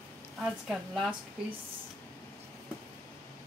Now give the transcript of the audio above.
आज का last piece.